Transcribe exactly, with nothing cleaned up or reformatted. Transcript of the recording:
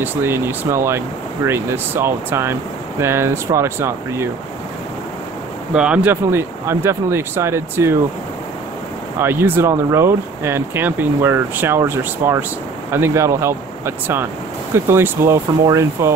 And you smell like greatness all the time, then this product's not for you. But I'm definitely I'm definitely excited to uh, use it on the road and camping where showers are sparse. I think that'll help a ton. Click the links below for more info.